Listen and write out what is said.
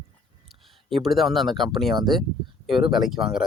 இப்படி தான் வந்து அந்த கம்பெனியை வந்து இவர் விலைக்கு வாங்குறாரு.